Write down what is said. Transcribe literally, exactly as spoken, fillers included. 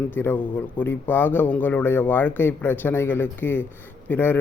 திறவுகோல். குறிப்பாக உங்களுடைய வாழ்க்கை பிரச்சனைகளுக்கு பிறர்.